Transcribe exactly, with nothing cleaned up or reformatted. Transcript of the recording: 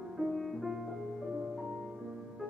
(no speech)